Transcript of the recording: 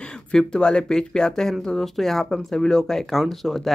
Fifth वाले page पे आते हैं ना तो दोस्तों यहाँ पर हम सभी लोगों का अकाउंट शो होता है।